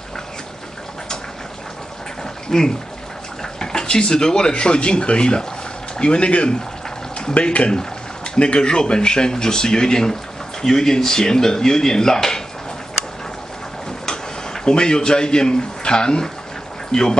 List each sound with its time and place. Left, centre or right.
2.5 s speech: centre; by 6.5 s left
7.4 s speech: left
8.4 s speech: left; by 12.4 s centre
14.0 s a man's voice: left